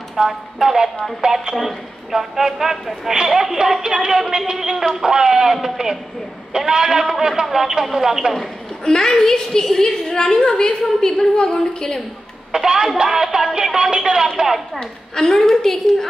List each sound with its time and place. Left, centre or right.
0.1 s speech: centre
1.4 s a man's voice: centre
2.1 s speech: centre
8.8 s a woman's voice: centre
12.5 s speech: centre
14.8 s a woman's voice: centre